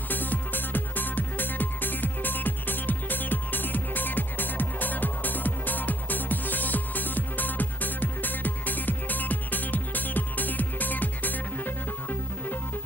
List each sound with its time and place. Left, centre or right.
0.1 s music: left